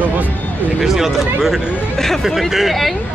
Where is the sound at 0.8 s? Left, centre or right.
Centre.